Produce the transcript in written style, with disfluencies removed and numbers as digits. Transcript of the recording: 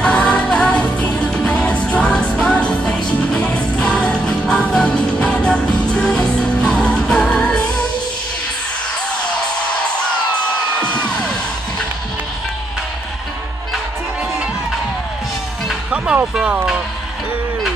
Come on, Frog. Hey.